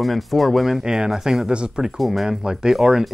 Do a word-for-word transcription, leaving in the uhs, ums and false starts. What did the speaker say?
Women for women, and I think that this is pretty cool, man. Like, they are an